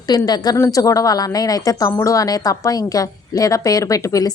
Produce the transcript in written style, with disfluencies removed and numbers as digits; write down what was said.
పుట్టిన దగ్గర నుంచి కూడా వాళ్ళ అన్నయ్యనైతే తమ్ముడు అనే తప్ప ఇంకా లేదా పేరు పెట్టి పిలుస్తారు.